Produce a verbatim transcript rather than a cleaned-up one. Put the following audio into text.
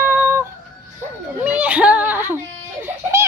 Meow.